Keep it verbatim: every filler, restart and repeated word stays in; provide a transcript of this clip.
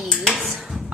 Use.